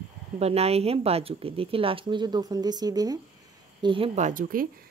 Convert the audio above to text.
बनाए हैं बाजू के। देखिए लास्ट में जो दो फंदे सीधे हैं ये हैं बाजू के।